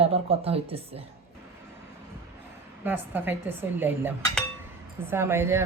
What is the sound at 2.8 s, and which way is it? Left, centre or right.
Speech, centre.